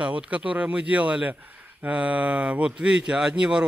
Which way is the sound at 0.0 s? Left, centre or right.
Right.